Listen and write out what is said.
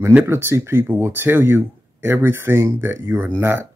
Manipulative people will tell you everything that you are not.